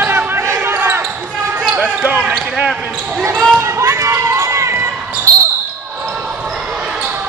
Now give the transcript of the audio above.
Let's go, make it happen.